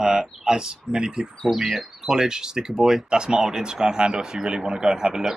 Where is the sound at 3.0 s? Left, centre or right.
Right.